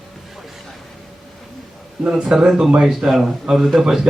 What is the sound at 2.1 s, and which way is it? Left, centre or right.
Speech, centre.